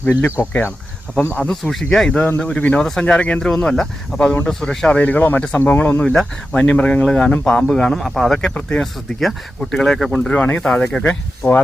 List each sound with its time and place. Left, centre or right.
0.0 s speech: left
1.4 s speech: centre
2.1 s speech: left
4.9 s speech: centre
6.0 s speech: centre
10.3 s speech: centre
11.1 s speech: left